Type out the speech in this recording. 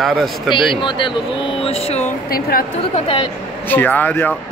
Tiaras também. Tem modelo luxo, tem pra tudo quanto é Tiara.